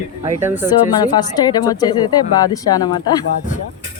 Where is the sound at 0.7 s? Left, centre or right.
Centre.